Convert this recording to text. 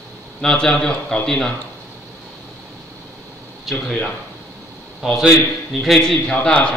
那这样就搞定了，就可以了。好，所以你可以自己调大小。